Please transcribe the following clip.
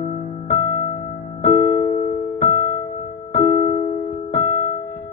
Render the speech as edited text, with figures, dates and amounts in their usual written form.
(no speech)